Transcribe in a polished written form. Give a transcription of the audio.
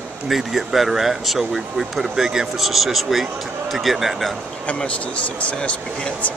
Need to get better at, and so we put a big emphasis this week to getting that done. How much does success beget?